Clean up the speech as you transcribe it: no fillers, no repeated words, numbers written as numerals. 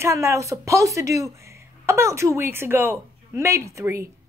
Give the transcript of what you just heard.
Time that I was supposed to do about 2 weeks ago, maybe 3.